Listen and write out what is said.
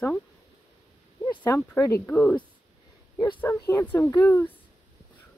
You're some pretty goose. You're some handsome goose.